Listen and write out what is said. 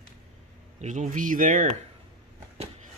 There's no V there.